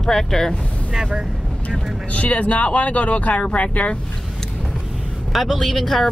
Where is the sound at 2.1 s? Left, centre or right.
Left.